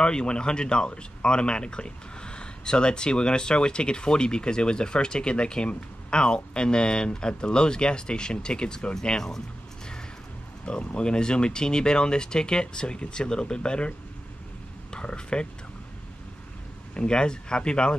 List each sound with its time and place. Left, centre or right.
0.0 s speech: left
10.6 s speech: left
16.9 s speech: left